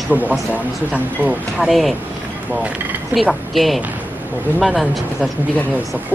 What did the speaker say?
주로 먹었어요. 미소장국, 카레, 뭐 후리가케, 뭐 웬만한 음식들 다 준비가 되어 있었고.